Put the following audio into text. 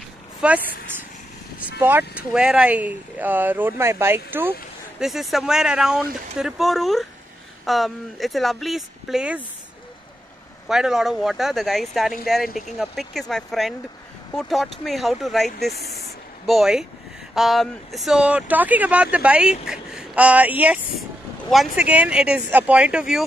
First spot where I rode my bike to. This is somewhere around Thiruporur. It's a lovely place. Quite a lot of water. The guy standing there and taking a pic is my friend who taught me how to ride this boy. So talking about the bike, yes, once again, it is a point of view.